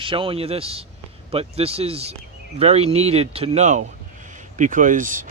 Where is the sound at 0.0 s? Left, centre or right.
Centre.